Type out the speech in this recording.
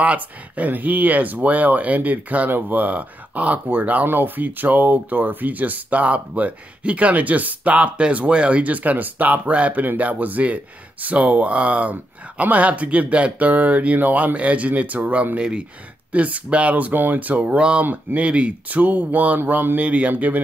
And he as well ended kind of awkward. I don't know if he choked or if he just stopped, but he kind of just stopped as well. He just kind of stopped rapping and that was it. So I'm going to have to give that third. You know, I'm edging it to Rum Nitty. This battle's going to Rum Nitty. 2-1 Rum Nitty. I'm giving